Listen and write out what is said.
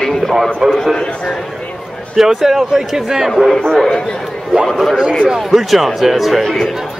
Are posted. Yeah, what's that Elk Lake kid's name? Boy, 100 meters. Luke Jones, yeah, that's right.